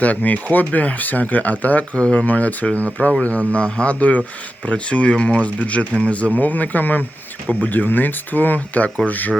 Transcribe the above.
Так, мій хобі, всяке, а так, моя ціленаправлена, нагадую, працюємо з бюджетними замовниками по будівництву, також.